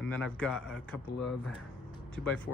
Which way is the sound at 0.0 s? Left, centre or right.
Centre.